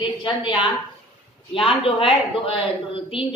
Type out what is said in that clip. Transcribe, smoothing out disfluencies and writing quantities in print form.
चंद्रयान यान जो है 3।